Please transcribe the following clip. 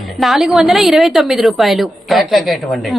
429 రూపాయలు. Catalogue item అండి.